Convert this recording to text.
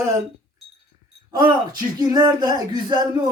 Ah çirkinler de güzel mi?